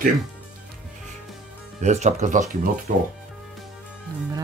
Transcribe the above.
Jest czapka z daszkiem, lotto. Dobra.